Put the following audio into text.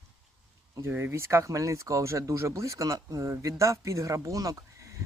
Війська Хмельницького вже дуже близько, віддав під грабунок.